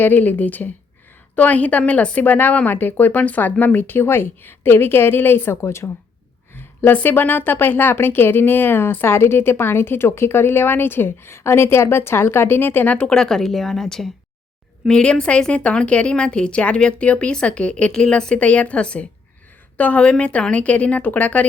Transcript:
કેરી લીધી છે. તો અહીં તમે લસ્સી બનાવવા માટે કોઈપણ સ્વાદમાં મીઠી હોય તેવી કેરી લઈ શકો છો. લસ્સી બનાવતા પહેલાં આપણે કેરીને સારી રીતે પાણીથી ચોખ્ખી કરી લેવાની છે અને ત્યારબાદ છાલ કાઢીને તેના ટુકડા કરી લેવાના છે. મીડિયમ સાઇઝની 3 કેરીમાંથી 4 વ્યક્તિઓ પી શકે એટલી લસ્સી તૈયાર થશે. તો હવે મેં ત્રણેય કેરીના ટુકડા કરી.